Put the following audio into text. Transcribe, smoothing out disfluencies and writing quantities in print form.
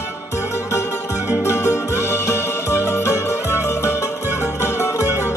(no speech)